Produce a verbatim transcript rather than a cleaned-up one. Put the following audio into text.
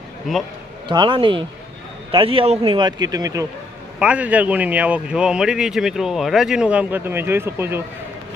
મ- ધાણાની તાજી આવકની વાત કરીએ તો મિત્રો, પાંચ હજાર ગુણીની આવક જોવા મળી રહી છે. મિત્રો, હરાજીનું કામકાજ તમે જોઈ શકો છો.